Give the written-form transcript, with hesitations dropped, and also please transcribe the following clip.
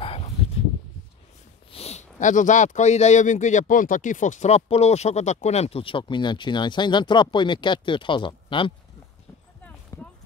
Ez az átka, ide jövünk, ugye pont ha kifogsz trappolósokat, akkor nem tudsz sok mindent csinálni. Szerintem trappolj még kettőt haza, nem? Nem tudom.